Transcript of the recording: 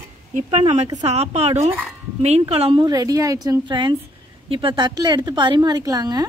இப்போ நமக்கு சாப்பாடும் மீன் குழம்பும் ரெடி ஆயிடுச்சுங்க ஃப்ரெண்ட்ஸ். இப்போ தட்டில் எடுத்து பரிமாறிக்கலாங்க.